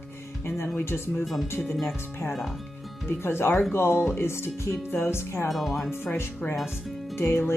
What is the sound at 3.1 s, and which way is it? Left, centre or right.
Speech, left.